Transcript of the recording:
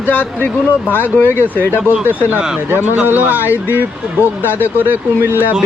যাত্রীগুলো ভাগ হয়ে গেছে, এটা বলতেছেন আপনি। যেমন হলো আইদ্বীপ বোগদাদে করে কুমিল্লা।